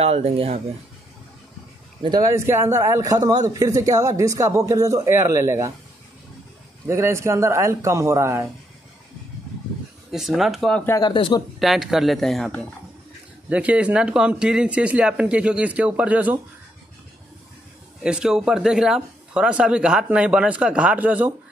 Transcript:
डाल देंगे यहाँ पे। नहीं तो अगर इसके अंदर ऑयल खत्म होगा तो फिर से क्या होगा, डिस्क का बकेट जो है तो एयर ले लेगा। देख रहे हैं इसके अंदर ऑयल कम हो रहा है। इस नट को आप क्या करते हैं, इसको टाइट कर लेते हैं यहाँ पे। देखिए इस नट को हम टी रिंग से इसलिए ओपन किए क्योंकि इसके ऊपर जो है सो, इसके ऊपर देख रहे हैं आप थोड़ा सा भी घाट नहीं बना, इसका घाट जो है सो।